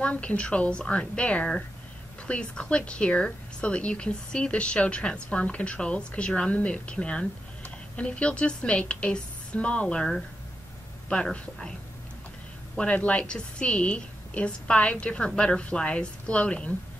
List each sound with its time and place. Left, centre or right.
0.0 s a woman's voice: left
12.7 s a woman's voice: left